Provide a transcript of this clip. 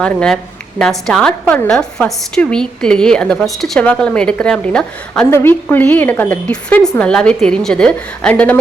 பாருங்கள், நான் ஸ்டார்ட் பண்ண ஃபஸ்ட்டு வீக்லேயே, அந்த ஃபஸ்ட்டு செவ்வாய்க்கிழமை எடுக்கிறேன் அப்படின்னா அந்த வீக்குள்ளேயே எனக்கு அந்த டிஃப்ரென்ஸ் நல்லாவே தெரிஞ்சது. அண்ட் நம்ம